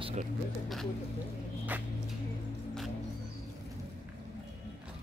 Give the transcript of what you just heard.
Good.